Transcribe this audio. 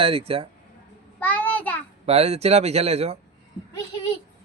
રિક્ષા? બારે કેટલા પૈસા લેશો?